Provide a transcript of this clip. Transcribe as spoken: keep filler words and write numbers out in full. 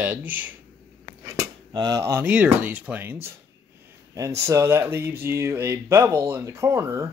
Edge uh, on either of these planes. And so that leaves you a bevel in the corner.